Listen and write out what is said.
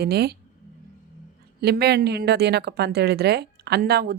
ಲಿಂಬೆಹಣ್ಣು ಹಿಂಡೋದು ಏನಕ್ಕಪ್ಪ ಅಂತ ಹೇಳಿದರೆ ಅನ್ನ.